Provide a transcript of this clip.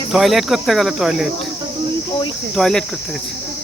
Toilet করতে গেল, toilet করতে গেছে।